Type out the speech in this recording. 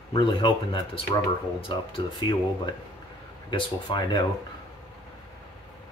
I'm really hoping that this rubber holds up to the fuel, but I guess we'll find out.